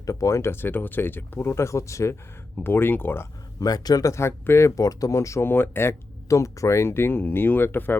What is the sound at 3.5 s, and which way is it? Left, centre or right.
Speech, left.